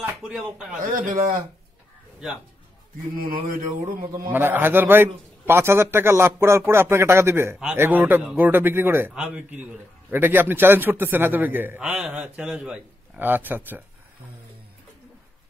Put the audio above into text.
লাভ করি এবং টাকা দিবে। যা। মানে হায়দার ভাই 5,000 টাকা লাভ করার পরে আপনাকে টাকা দিবে এই গরুটা বিক্রি করে? হ্যাঁ, বিক্রি করে। এটা কি আপনি চ্যালেঞ্জ করতেছেন হায়দার ভাইকে? হ্যাঁ হ্যাঁ, চ্যালেঞ্জ ভাই। আচ্ছা আচ্ছা।